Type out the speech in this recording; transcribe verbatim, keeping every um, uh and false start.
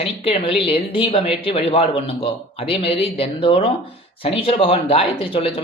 சனிக்கிழமைகளில் எல் தீபம் ஏற்றி வழிபாடு பண்ணுங்கோ. அதே மாதிரி தினந்தோறும் சனீஸ்வர பகவான் காயத்ரி சொல்ல சொல்ல.